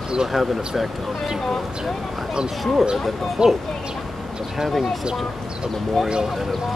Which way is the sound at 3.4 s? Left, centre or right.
Right.